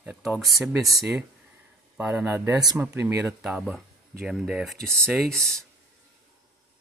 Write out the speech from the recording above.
É TOG CBC para na 11ª tábua de MDF de 6.